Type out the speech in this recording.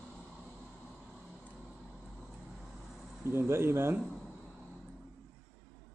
إذا دائما.